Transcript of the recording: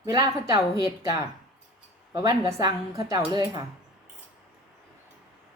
เวลาเขาเจ้าเฮ็ดกะ ป้าวันก็สั่งเขาเจ้าเลยค่ะ